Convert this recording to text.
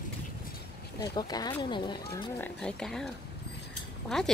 Đây có cá nữa nè các bạn, các bạn thấy cá không? Quá trời.